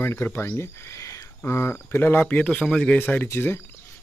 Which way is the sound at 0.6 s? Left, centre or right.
Left.